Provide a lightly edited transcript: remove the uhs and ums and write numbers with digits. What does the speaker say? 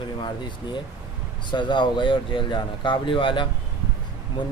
मार दी, इसलिए सज़ा हो गई और जेल जाना। काबुली वाला।